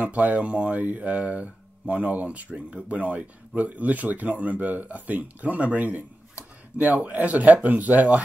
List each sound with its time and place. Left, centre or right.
0.0 s speech: right